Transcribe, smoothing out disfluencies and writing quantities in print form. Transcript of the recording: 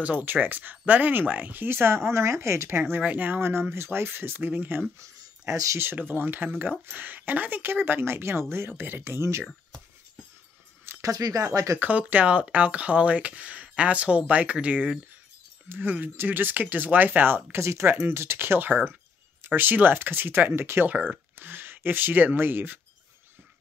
Old tricks. But anyway, he's on the rampage apparently right now, and his wife is leaving him, as she should have a long time ago. And I think everybody might be in a little bit of danger. Because we've got like a coked out, alcoholic, asshole biker dude who just kicked his wife out because he threatened to kill her. Or she left because he threatened to kill her if she didn't leave.